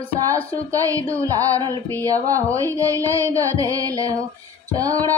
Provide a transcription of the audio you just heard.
सासु कई दुलारल पियवा होई गईले गधेल हो। छोड़ा।